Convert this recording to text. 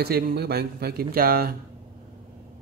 Sim các bạn phải kiểm tra.